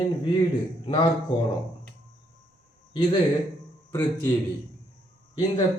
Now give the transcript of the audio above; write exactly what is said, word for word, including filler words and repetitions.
வீடு நாற்கோணம். இது பிருத்திவி. இந்த.